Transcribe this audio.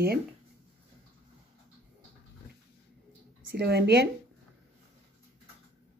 Bien. ¿Sí lo ven bien?